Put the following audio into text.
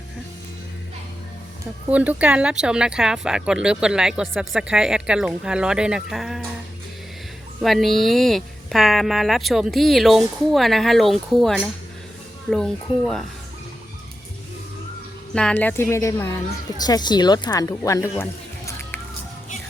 ขอบคุณทุกการรับชมนะคะ ฝากกด love กดไลค์กด Subscribe แอดกันหลงพาล้อด้วยนะคะ วันนี้พามารับชมที่โรงคั่วนะคะโรงคั่วเนาะ โรงคั่ว นานแล้วที่ไม่ได้มานะแค่ขี่รถผ่านทุกวันทุกวัน